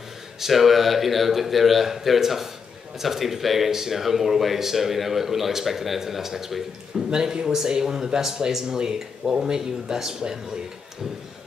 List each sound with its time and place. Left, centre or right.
0.4 s a man's voice: centre